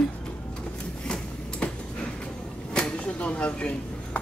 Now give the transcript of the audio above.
No, this one don't have drain.